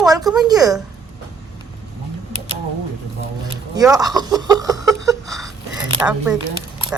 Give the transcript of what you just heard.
Bawal ke manja? Mama pun tak tahu dia bawal ke. Ya Allah. Tak apa. Tak.